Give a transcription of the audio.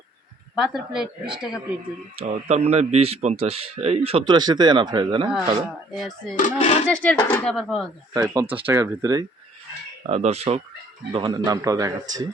ভাতের প্লেট 20 টাকা প্লেট দিবি। ও, তার মানে 20, 50, এই 70-80-তে এনাফ হয়ে যায় না খাবার? হ্যাঁ, এর চেয়ে মানে 50 টাকার ভিতরে খাবার পাওয়া যায়। তাই 50 টাকার ভিতরেই। দর্শক, দোকানের নামটাও দেখাচ্ছি।